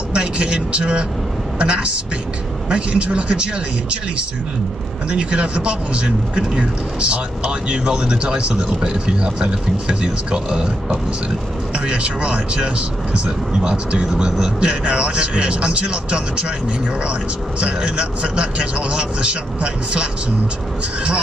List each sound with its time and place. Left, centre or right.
0.1 s speech: right
5.1 s speech: right
11.8 s speech: right
17.6 s speech: right